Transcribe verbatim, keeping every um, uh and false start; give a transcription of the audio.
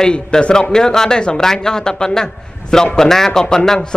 តែស្រុកយើងអត់ទេ សម្រាញ់អស់តែប៉ុណ្ណា ស្រុកកណាក៏ប៉ុណ្ណឹង។